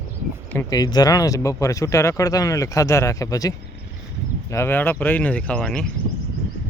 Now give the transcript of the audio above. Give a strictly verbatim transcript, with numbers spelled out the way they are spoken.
કેમ કે એ ધરાણો છે, બપોરે છૂટા રખડતા હોય ને એટલે ખાધા રાખે પછી. એટલે હવે અડપ રહી નથી ખાવાની.